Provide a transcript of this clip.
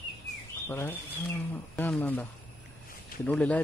കുറേ കാണുന്നുണ്ടോ ഇതിന്റെ ഉള്ളിൽ.